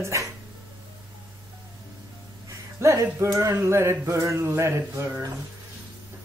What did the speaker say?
Let it burn, let it burn, let it burn.